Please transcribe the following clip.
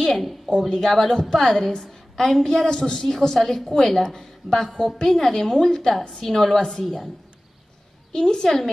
Obligaba a los padres a enviar a sus hijos a la escuela bajo pena de multa si no lo hacían. Inicialmente,